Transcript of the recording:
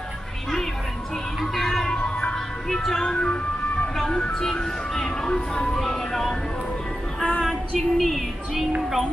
里面有冷气，应该彼种龙筋，龙产品的龙，啊，精密的精，龙。